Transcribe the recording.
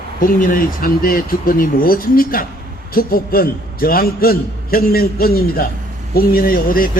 국민의 3대 주권이 무엇입니까? 투표권, 저항권, 혁명권입니다. 국민의 5대.